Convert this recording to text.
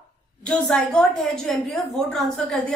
जो जाइगोट है, जो एम्ब्रियो, वो ट्रांसफर कर दिया।